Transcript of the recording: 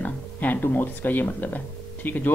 Hand to mouth इसका ये मतलब है, ठीक है। जो।